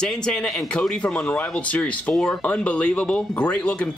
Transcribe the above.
Santana and Cody from Unrivaled Series 4. Unbelievable. Great looking